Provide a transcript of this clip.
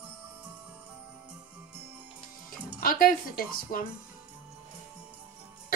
I'll go for this one.